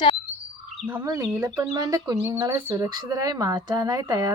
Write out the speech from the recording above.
നമ്മൾ നീലപ്പൊന്മാന്റെ കുഞ്ഞുങ്ങളെ സുരക്ഷിതരായി മാറ്റാനായി.